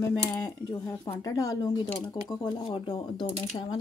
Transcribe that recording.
मैं जो है फांटा डाल लूँगी, 2 में कोका कोला और 2 में 7।